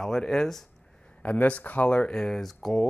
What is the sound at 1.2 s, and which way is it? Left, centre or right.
Speech, left.